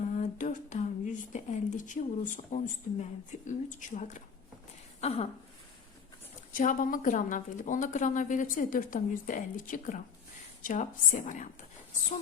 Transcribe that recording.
4,52 vurulsun 10 üstü mənfi 3 kiloqram. Aha. Cavab amma qramla verilib. Onda qramla verilibsə 4,52 qram. Cavab C variantı. Son.